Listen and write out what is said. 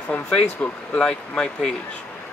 On Facebook, like my page.